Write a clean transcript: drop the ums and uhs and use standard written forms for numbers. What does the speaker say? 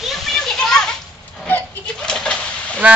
Na.